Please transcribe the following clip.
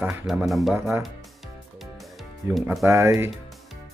Laman ng baka, yung atay.